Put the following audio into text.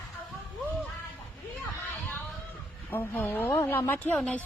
โอ้โห เรามาเที่ยวใน